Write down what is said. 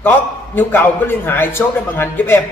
Có nhu cầu cứ liên hệ số trên màn hình giúp em.